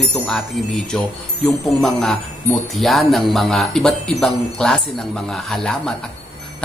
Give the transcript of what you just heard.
Itong ating video, yung pong mga mutya ng mga iba't ibang klase ng mga halaman at